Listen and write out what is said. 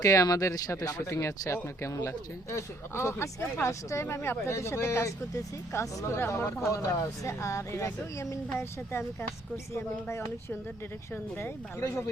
কে আমাদের সাথে শুটিং আছে, আপনার কেমন লাগছে? আজকে ফার্স্ট টাইম আমি আপনাদের সাথে কাজ করতেছি, কাজ করে আমার ভালো লাগতেছে। আর এর আগেও ইয়ামিন ভাইয়ের সাথে আমি কাজ করছি, ইয়ামিন ভাই অনেক সুন্দর ডিরেকশন দেয়, ভালো।